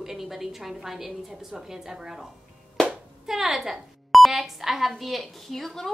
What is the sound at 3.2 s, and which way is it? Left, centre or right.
Speech, centre.